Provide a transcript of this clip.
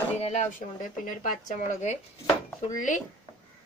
പുതിനയില ആവശ്യമുണ്ട്. പിന്നെ ഒരു പച്ചമുളക്, തുള്ളി.